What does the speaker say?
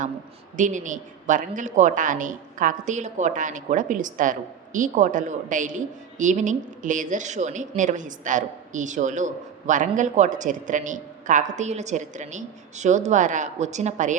దీనిని వరంగల్ కోట అని, కాకతీయుల కోట అని కూడా పిలుస్తారు. ఈ కోటలో daily evening laser షోని నిర్వహిస్తారు. ఈ షోలో వరంగల్ కోట చరిత్రని, కాకతీయుల చరిత్రని షో ద్వారా వచ్చిన.